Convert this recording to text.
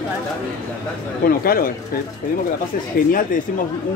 Bueno, Caro, esperemos que la pases genial, te decimos un